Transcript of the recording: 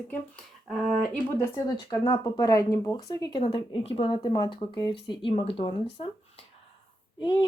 І буде ссылочка на попередні боксики, які були на тематику KFC і Макдональдса. І